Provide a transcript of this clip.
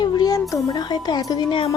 everyone, তোমরা হয়তো এতদিনে আমার